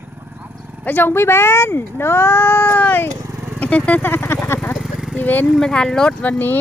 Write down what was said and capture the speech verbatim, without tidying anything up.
ไปส่งพี่เบนโดย พี่เบนไม่ทันรถวันนี้